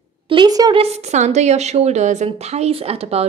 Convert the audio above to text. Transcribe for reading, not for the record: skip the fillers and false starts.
Place your wrists under your shoulders and thighs at about